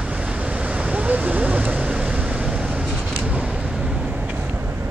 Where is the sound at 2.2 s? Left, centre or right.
Right.